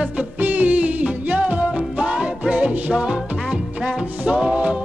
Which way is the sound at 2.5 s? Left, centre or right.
Right.